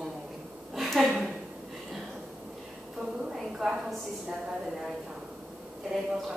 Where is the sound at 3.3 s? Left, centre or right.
Centre.